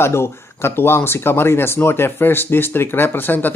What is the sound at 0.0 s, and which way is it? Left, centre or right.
Speech, left.